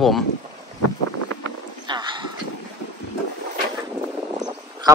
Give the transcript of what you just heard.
ผม